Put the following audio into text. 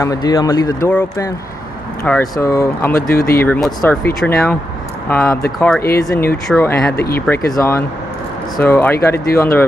I'm gonna leave the door open. All right, so I'm gonna do the remote start feature now. The car is in neutral and had the ebrake is on. So all you gotta do on the